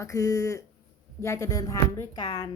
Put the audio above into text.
ก็คือยายจะเดินทางด้วยการ